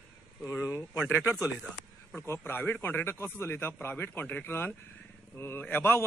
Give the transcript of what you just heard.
Contractor चलयता. पण private contractor कसो चलयता? प्रायवेट कॉन्ट्रॅक्टरान एबाव.